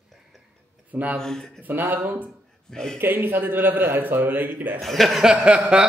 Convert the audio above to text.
Vanavond. Kane gaat dit wel even eruit gooien, denk ik. Nee.